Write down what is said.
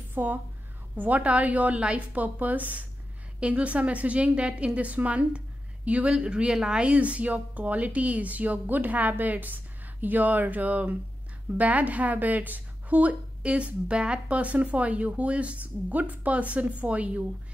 For what are your life purpose? Angels are messaging that in this month you will realize your qualities, your good habits, your bad habits, who is bad person for you, who is good person for you.